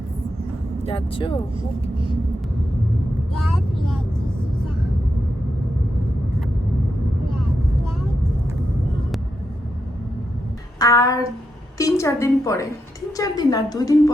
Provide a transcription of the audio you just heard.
যাচ্ছ? আর 3-4 দিন পরে, 3-4 দিন না, 2 দিন।